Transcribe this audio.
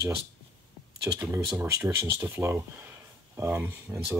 Just remove some restrictions to flow. And so